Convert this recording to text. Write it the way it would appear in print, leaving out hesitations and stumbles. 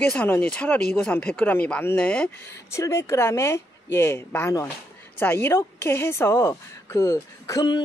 개 사느니 차라리 이거 사면 100g이 맞네. 700g에 예, 10,000원. 자, 이렇게 해서 그 금.